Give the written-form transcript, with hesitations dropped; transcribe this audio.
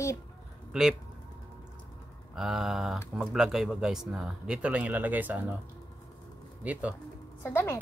Clip. Kung mag-vlog kayo ba guys na dito lang ilalagay sa ano. Dito. Sa damit.